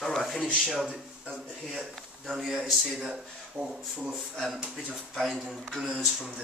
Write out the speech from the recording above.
Alright, can you show here, down here, you see that all full of bit of paint and glues from the